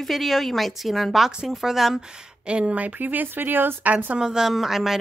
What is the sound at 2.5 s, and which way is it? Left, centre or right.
Speech, centre.